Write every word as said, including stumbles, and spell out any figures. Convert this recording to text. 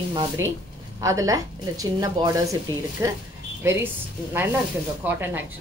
மாதிரி. அதில் இந்த சின்ன பார்டர்ஸ் இப்படி இருக்குது. வெரி நல்லா இருக்குங்க காட்டன். ஆக்சுவலி.